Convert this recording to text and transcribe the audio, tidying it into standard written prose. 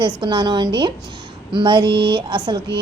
చేసుకున్నాను అండి. మరి అసలుకి.